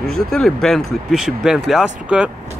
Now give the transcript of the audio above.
Виждате ли Бентли? Пише Бентли. Аз тук